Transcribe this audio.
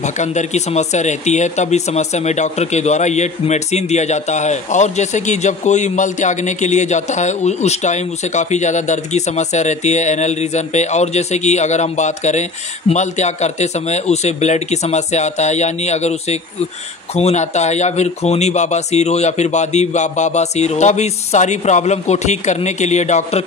भगंदर की समस्या रहती है, तब इस समस्या में डॉक्टर के द्वारा ये मेडिसिन दिया जाता है। और जैसे कि जब कोई मल त्यागने के लिए जाता है उस टाइम उसे काफ़ी ज़्यादा दर्द की समस्या रहती है एनल रीजन पे। और जैसे कि अगर हम बात करें मल त्याग करते समय उसे ब्लड की समस्या आता है, यानी अगर उसे खून आता है या फिर खूनी बवासीर हो या फिर बादी बवासीर हो, तब इस सारी प्रॉब्लम को ठीक करने के लिए डॉक्टर।